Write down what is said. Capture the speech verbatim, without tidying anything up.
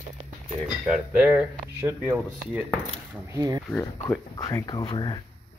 Okay, we got it there. Should be able to see it from here. For a quick crank over.